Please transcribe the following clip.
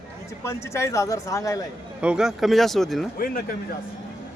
हिची 45,000 सांगायला आहे. हो का? कमी जास्त होतील ना? होईल ना कमी जास्त.